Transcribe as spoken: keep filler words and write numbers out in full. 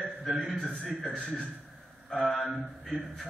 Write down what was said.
The limits exist, and it.